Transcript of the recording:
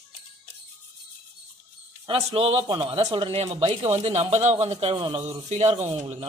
ஆனால் ஸ்லோவாக பண்ணோம். அதான் சொல்கிறேனே, நம்ம பைக்கை வந்து நம்ம தான் உட்காந்து கழுவணும். அது ஒரு ஃபீலாக இருக்கும் உங்களுக்கு.